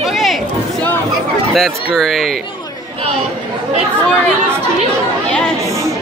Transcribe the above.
Okay, so that's great. No, it's for to you. Yes.